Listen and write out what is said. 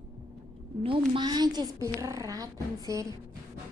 No manches, perra rata, en serio.